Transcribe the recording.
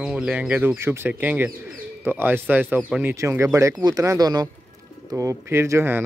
लेंगे, धूप शुप सेकेंगे तो आहिस्ता आहिस्ता ऊपर नीचे होंगे। बड़े कबूतर हैं दोनों, तो फिर जो है।